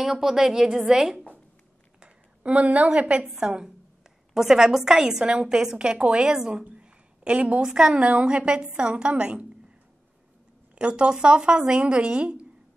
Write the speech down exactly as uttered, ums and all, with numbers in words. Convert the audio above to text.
Eu poderia dizer uma não repetição. Você vai buscar isso, né? Um texto que é coeso, ele busca a não repetição também. Eu tô só fazendo aí.